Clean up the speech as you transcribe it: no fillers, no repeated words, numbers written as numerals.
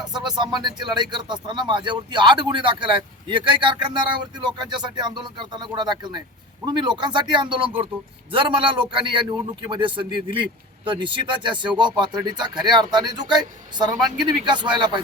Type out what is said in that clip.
सर्वसामान्यांची लढाई करत असताना माझ्यावरती 8 गुन्हे दाखल आहेत. एकही कारखानदारावरती लोकांच्यासाठी आंदोलन करताना गुन्हा दाखल नाही. म्हणून मी लोकांसाठी आंदोलन करतो. जर मला लोकांनी या निवडणुकीमध्ये संधी दिली तर निश्चितच या शेवगाव पाथर्डीचा खऱ्या अर्थाने जो काही सर्वांगीण विकास व्हायला पाहिजे.